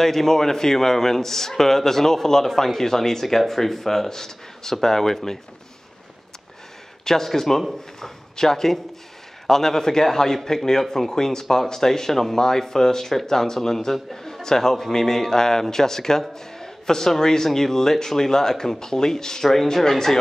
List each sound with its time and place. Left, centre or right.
0.0 s a man's voice: centre
7.1 s a man's voice: centre